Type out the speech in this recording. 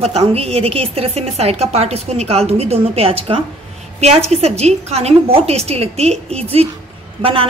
बताऊंगी। ये देखिए इस तरह से मैं साइड का पार्ट इसको निकाल दूंगी दोनों प्याज का। प्याज की सब्जी खाने में बहुत टेस्टी लगती है, इजी बनाना।